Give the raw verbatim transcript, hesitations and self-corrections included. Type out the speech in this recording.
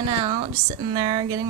Out, just sitting there getting